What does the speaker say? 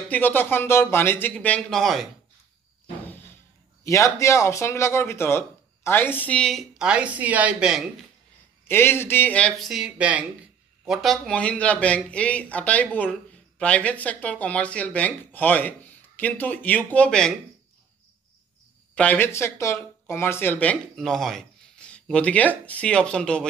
ব্যক্তিগত খণ্ডৰ বাণিজ্যিক বেংক নহয়। ইয়াত দিয়া অপশ্যনবিলাকৰ ভিতৰত ICICI bank, HDFC bank, Kotak Mahindra bank এই আটাইবোৰ private sector commercial bank হয়, কিন্তু UCO bank private sector commercial bank নহয়। গতিকে চি অপশ্যনটো হ'ব।